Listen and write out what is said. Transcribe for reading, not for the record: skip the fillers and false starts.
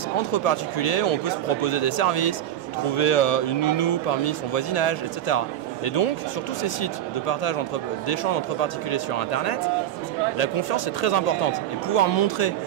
Entre particuliers, on peut se proposer des services, trouver une nounou parmi son voisinage, etc. Et donc, sur tous ces sites de partage, d'échange entre particuliers sur Internet, la confiance est très importante. Et pouvoir montrer